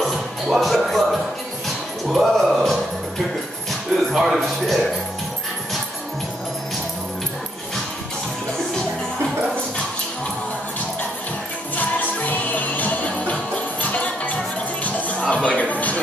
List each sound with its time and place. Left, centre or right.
0.0 s music: centre
4.1 s music: centre
11.7 s music: left